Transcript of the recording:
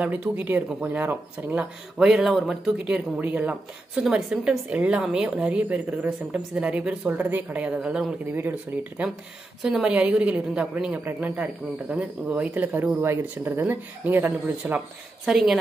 அப்படியே தூக்கிட்டே இருக்கும் கொஞ்ச நேரம், சரிங்களா? வயிறெல்லாம் ஒரு மாதிரி தூக்கிட்டே இருக்கும் முடியெல்லாம். ஸோ இந்த மாதிரி சிம்டம்ஸ் எல்லாமே நிறைய பேருக்கு இருக்கிற சிம்டம்ஸ். இது நிறைய பேர் சொல்கிறதே கிடையாது. அதனால தான் உங்களுக்கு இந்த வீடியோவில் சொல்லிட்டு இருக்கேன். ஸோ இந்த மாதிரி அறிகுறிகள் இருந்தால் கூட நீங்கள் ப்ரெக்னெண்ட்டாக இருக்கீங்கன்றது வந்து உங்கள் வயிற்றுல கரு உருவாகிருச்சுன்றது வந்து நீங்கள் கண்டுபிடிச்சலாம். சரிங்க.